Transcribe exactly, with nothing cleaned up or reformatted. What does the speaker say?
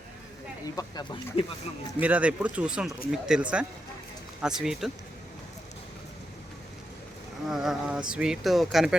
ఈ పక్క బండి పక్కన ఉంది. మీరు అది ఎప్పుడు చూసుండ్రు, మీకు తెలుసా ఆ స్వీట్? స్వీట్ కనిపె.